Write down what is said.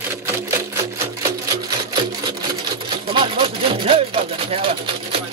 Kumna lou sw din the, bam zan the.